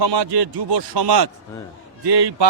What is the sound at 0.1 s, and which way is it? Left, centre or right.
A man's voice, right.